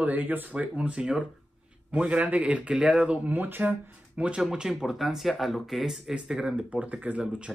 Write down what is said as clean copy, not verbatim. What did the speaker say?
De ellos fue un señor muy grande, el que le ha dado mucha, mucha, mucha importancia a lo que es este gran deporte que es la lucha.